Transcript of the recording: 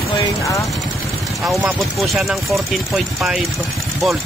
Umabot po siya ng 14.5 volts.